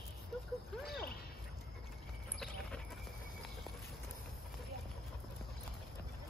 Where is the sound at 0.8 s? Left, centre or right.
Left.